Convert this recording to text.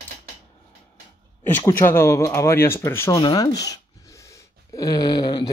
He escuchado a varias personas de